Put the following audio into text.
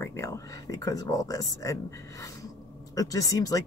Right now because of all this. And it just seems like